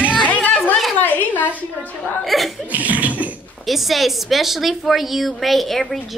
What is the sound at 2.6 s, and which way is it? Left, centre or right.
Cough, right.